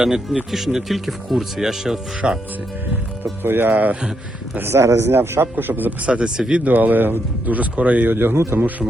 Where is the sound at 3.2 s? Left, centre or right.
Right.